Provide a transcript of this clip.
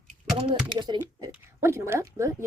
Balonu da bir göstereyim. Evet. 12 numaralı.